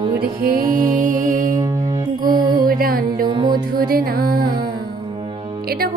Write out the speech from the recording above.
হে গৌরানলো মধুর নাম। এটা।